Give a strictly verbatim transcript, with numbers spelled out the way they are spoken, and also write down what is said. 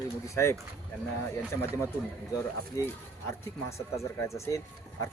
मोदी साहेब यांना यांच्या माध्यमातून जर आपली आर्थिक महासत्ता जर करायचं असेल.